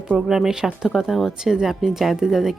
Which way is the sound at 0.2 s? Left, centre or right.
Centre.